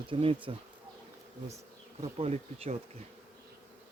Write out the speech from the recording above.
Тянеться. Ось пропали печатки.